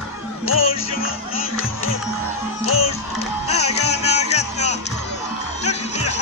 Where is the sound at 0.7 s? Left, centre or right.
Centre.